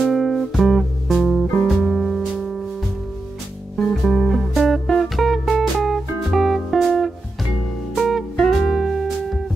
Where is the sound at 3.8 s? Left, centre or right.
Centre.